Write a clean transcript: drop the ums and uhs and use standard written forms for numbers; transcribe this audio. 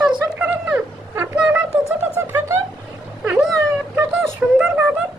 Tension করেন না, আপনি আমার পিছে পিছে থাকেন, আমি আপনাকে সুন্দরভাবে।